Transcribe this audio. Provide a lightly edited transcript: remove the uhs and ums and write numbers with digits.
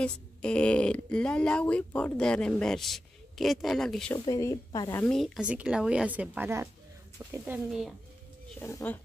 Es la Lawi por Derenbergi, que esta es la que yo pedí para mí, así que la voy a separar porque esta es mía. Yo no es.